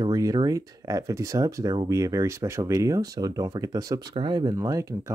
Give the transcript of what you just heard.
To reiterate, at 50 subs, there will be a very special video, so don't forget to subscribe and like and comment.